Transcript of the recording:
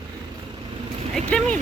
Eklemeyeyim.